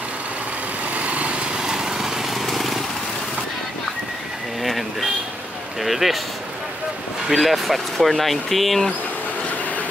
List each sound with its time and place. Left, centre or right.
0.9 s lawn mower: right
1.6 s lawn mower: right
2.2 s lawn mower: centre
4.6 s a sound: centre
7.2 s speech: centre